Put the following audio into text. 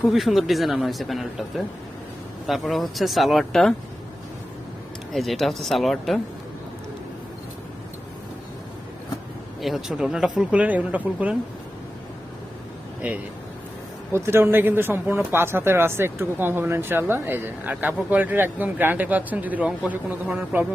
খুবই সুন্দর ডিজাইন আনা হয়েছে প্যানেলটাতে। তারপরে হচ্ছে সালোয়ারটা, এই যে এটা হচ্ছে সালোয়ারটা। এই হচ্ছে ওড়নাটা ফুল খুলেন, এই ওড়নাটা ফুল খুলেন। এই যে প্রতিটা ওড়নাই কিন্তু সম্পূর্ণ 5 হাতের আছে, একটুকু কম হবে না ইনশাআল্লাহ। এই যে আর কাপড় কোয়ালিটির একদম গ্যারান্টি পাচ্ছেন, যদি রং কষে কোনো ধরনের প্রবলেম।